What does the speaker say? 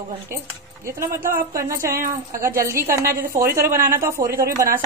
घंटे, जितना मतलब आप करना चाहें। अगर जल्दी करना है, जैसे फौरी तौर बनाना तो आप फौरी तौर भी बना सकते।